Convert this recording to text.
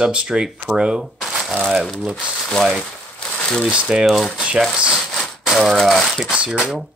Substrate Pro. It looks like really stale Chex or Kix cereal.